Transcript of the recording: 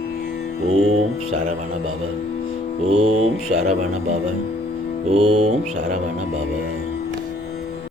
Om Saravana Bhava, Om Saravana Bhava, Om Saravana Bhava.